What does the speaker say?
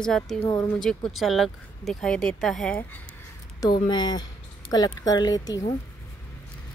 जाती हूँ और मुझे कुछ अलग दिखाई देता है तो मैं कलेक्ट कर लेती हूँ।